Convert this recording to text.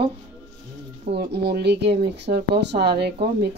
मूली के मिक्सर को सारे को मिक्स।